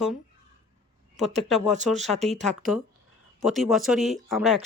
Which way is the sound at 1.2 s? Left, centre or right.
Centre.